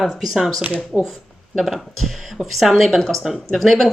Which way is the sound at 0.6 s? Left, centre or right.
Right.